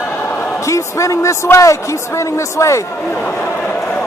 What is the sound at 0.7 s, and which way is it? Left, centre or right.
Speech, left.